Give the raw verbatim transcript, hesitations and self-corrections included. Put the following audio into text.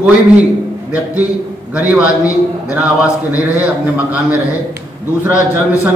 कोई भी व्यक्ति, गरीब आदमी बिना आवास के नहीं रहे, अपने मकान में रहे। दूसरा, जल मिशन।